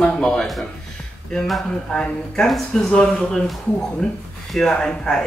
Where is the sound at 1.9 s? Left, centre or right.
Centre.